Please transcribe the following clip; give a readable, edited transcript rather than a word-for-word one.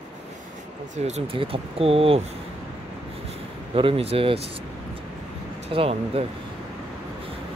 그래서 요즘 되게 덥고 여름이 이제 찾아왔는데.